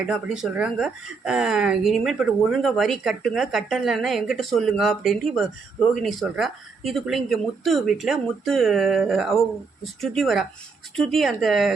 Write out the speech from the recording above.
அப்படின்னு சொல்கிறாங்க. இனிமேல் இப்போ ஒழுங்காக வரி கட்டுங்க, கட்டலைன்னா எங்கிட்ட சொல்லுங்க அப்படின்ட்டு இவ ரோகிணி சொல்கிறா. இதுக்குள்ளே இங்கே முத்து வீட்டில் முத்து அவ ஸ்துதி வரா. ஸ்துதி அந்த.